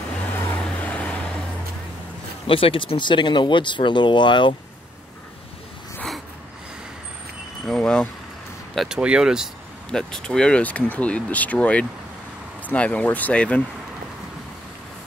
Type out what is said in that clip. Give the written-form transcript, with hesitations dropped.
Looks like it's been sitting in the woods for a little while. Oh well. That Toyota's completely destroyed. It's not even worth saving.